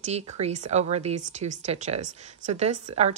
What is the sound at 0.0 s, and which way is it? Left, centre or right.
Speech, right.